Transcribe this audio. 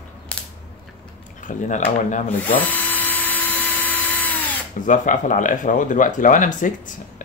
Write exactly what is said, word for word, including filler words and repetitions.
خلينا الأول نعمل الظرف. الظرف قفل على الآخر اهو. دلوقتي لو أنا مسكت.